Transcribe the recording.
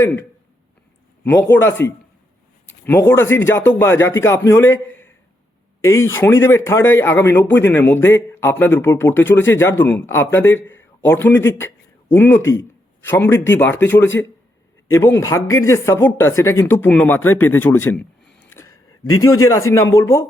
মকর রাশি। মকর রাশির জাতক বা জাতিকা আপনি হলে এই শনিদেবের থার্ড আই আগামী 90 দিনের মধ্যে আপনাদের উপর পড়তে চলেছে, যার দরুন আপনাদের অর্থনৈতিক উন্নতি সমৃদ্ধি বাড়তে চলেছে এবং ভাগ্যের যে সাপোর্টটা সেটা কিন্তু পূর্ণমাত্রায় পেতে চলেছেন। দ্বিতীয় যে রাশির নাম বলবো,